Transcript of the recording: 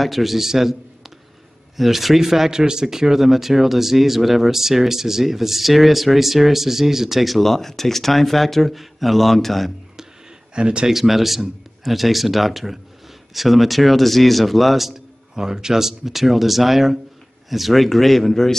Factors, he said, there's three factors to cure the material disease, whatever it's serious disease. If it's serious, very serious disease, it takes time factor and a long time. And it takes medicine, and it takes a doctor. So the material disease of lust or just material desire, it's very grave and very